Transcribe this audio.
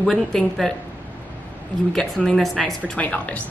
You wouldn't think that you would get something this nice for $20.